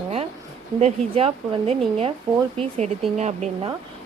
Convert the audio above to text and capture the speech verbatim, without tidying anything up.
இந்த ஹிஜாப் வந்து நீங்கள் ஃபோர் பீஸ் எடுத்தீங்க அப்படின்னா.